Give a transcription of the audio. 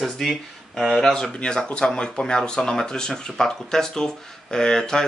SSD. Raz, żeby nie zakłócał moich pomiarów sonometrycznych w przypadku testów. To